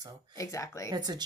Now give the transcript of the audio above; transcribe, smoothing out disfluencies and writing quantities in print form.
So exactly. It's a